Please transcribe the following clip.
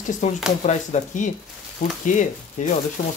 Questão de comprar esse daqui, porque, quer ver, ó, deixa eu mostrar.